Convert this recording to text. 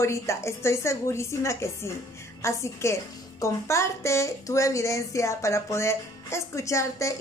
Ahorita, estoy segurísima que sí. Así que comparte tu evidencia para poder escucharte.